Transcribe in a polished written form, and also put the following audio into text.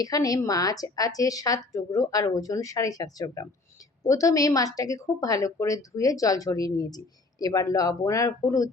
এখানে মাছ আছে 7 টুকরো আর ওজন 750 গ্রাম। প্রথমে মাছটাকে খুব ভালো করে ধুয়ে জল ঝরিয়ে নিয়েছি। এবার লবণ আর হলুদ।